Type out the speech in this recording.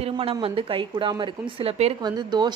திருமணம் வந்து கை கூடாமல் இருக்கும். சில பேருக்கு வந்து தோஷ.